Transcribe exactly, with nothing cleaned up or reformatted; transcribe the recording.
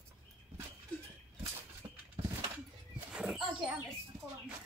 Okay, I missed. Hold on.